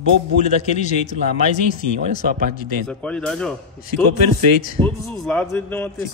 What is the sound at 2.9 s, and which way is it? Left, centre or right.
Speech, centre.